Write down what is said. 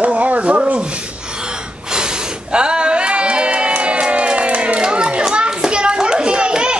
Blow hard, Wolf. Don't let the wax get on your face.